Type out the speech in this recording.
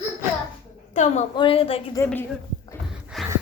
Tamam, oraya da gidebiliyorum.